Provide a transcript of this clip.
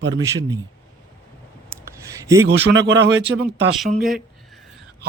Permission নিয়ে। এই ঘোষণা করা হয়েছে এবং তার সঙ্গে।